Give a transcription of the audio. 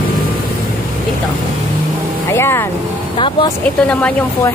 Dito. Ayan. Tapos, ito naman yung